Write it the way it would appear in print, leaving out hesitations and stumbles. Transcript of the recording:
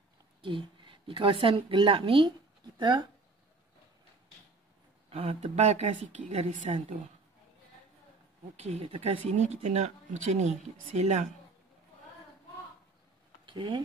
Okey, di kawasan gelap ni kita tebalkan sikit garisan tu. Okey, katakan sini kita nak macam ni, silang. Okey.